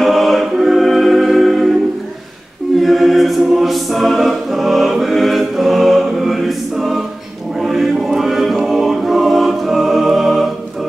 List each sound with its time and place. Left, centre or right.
0.0 s choir: centre
2.8 s choir: centre